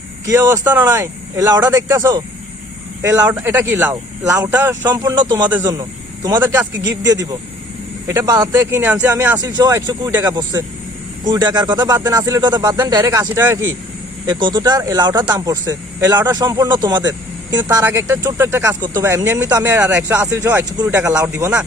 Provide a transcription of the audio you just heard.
কি অবস্থা না নাই? এই লাউটা দেখতেছো? এই লাউটা, এটা কি লাউ? লাউটা সম্পূর্ণ তোমাদের জন্য, তোমাদেরকে আজকে গিফট দিয়ে দিব। এটা বাজার থেকে কিনে আনছি আমি, আসিল সহ 120 টাকা পড়ছে। 20 টাকার কথা বাদ দেন, আসিলের কথা বাদ দেন, ডাইরেক্ট 80 টাকা কি এই কতটার এই লাউটার দাম পড়ছে। এই লাউটা সম্পূর্ণ তোমাদের। কিন্তু তার আগে একটা ছোট্ট একটা কাজ করতে হবে। এমনি এমনি তো আমি আর 180 সহ 120 টাকা লাউ দিব না।